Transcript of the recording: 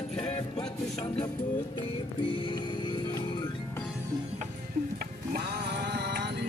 Hebat bisa mlebu TV. Man.